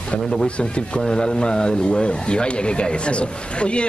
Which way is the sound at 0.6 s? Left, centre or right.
Left.